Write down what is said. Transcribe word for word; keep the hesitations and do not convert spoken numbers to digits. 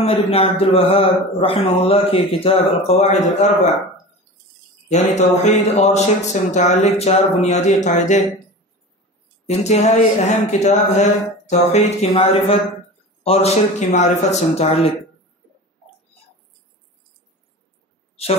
इब्न अब्दुल वहाब रहमहुल्लाह की किताब अल-क़वाइद अल-अर्बा यानी तौहीद और शिर्क से मुतअल्लिक़ चार बुनियादी कायदे इंतहाई अहम किताब है, तौहीद की मारिफ़त और शिर्क की मारिफ़त से मुतअल्लिक़।